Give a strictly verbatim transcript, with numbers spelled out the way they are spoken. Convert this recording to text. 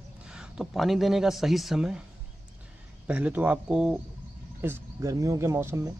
तो पानी देने का सही समय, पहले तो आपको इस गर्मियों के मौसम में।